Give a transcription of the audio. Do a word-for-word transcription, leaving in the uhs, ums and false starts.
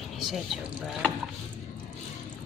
Ini saya coba.